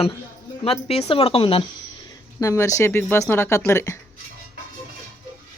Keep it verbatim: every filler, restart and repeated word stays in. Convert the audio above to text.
ಮತ್ತು ಪೀಸ್ ಮಾಡ್ಕೊಂಬಂದಾನ. ನಮ್ಮ ವರ್ಷ ಬಿಗ್ ಬಾಸ್ ನೋಡಕತ್ಲರಿ.